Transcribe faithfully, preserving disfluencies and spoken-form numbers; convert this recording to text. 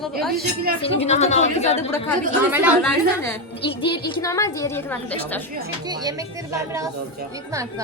Senin günahını aldım. Güzel de Burak abi Normal versene. İlk, diğer, ilki normal, diğeri yakın arkadaşlar. Çünkü yemekleri ben biraz yakın arkadaşlar.